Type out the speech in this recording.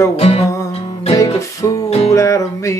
Woman, make a fool out of me.